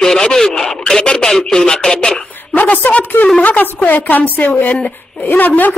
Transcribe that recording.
Aduu kalabar baanu joognaa, kalabar. Marka socodkiinu ma halkaas ku ekaa mise inaad meel?